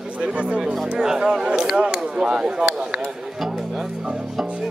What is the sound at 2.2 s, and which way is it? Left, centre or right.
Speech, right.